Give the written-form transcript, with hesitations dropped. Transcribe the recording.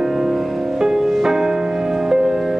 (no speech)